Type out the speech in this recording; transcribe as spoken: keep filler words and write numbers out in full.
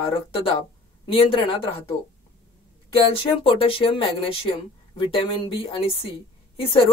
रक्तदाब नियंत्रणात राहतो. Calcium, potassium, magnesium, vitamin B आणि सी ही सर्व.